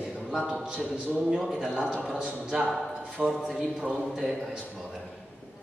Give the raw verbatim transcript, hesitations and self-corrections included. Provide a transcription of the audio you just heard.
Da un lato c'è bisogno e dall'altro però sono già forze lì pronte a esplodere.